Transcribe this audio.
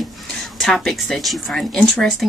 Topics that you find interesting.